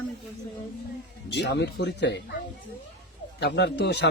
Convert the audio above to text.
জি। স্বামীর পরিচয়? আপনার তো।